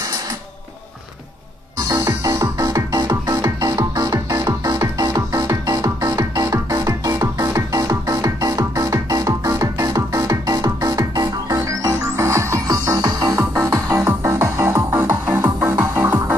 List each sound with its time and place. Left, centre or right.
1.9 s music: right
12.6 s music: right
13.4 s music: right
15.0 s music: right